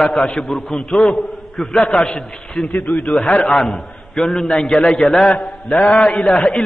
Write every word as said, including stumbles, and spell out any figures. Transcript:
Karşı burkuntu, küfre karşı tiksinti duyduğu her an, gönlünden gele gele, La ilahe.